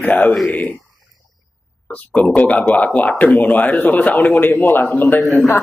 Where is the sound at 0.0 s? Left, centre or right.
Left.